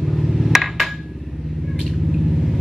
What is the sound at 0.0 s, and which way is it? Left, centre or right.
Hammer, centre.